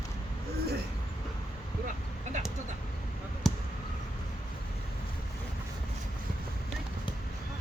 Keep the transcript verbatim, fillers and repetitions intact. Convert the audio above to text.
돌아 간다. 붙었다.